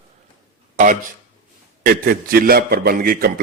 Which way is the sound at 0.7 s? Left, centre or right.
Right.